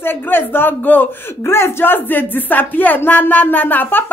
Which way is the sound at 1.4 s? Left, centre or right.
Left.